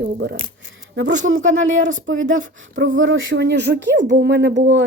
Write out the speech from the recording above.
Обираю. На прошлому каналі я розповідав про вирощування жуків, бо у мене було.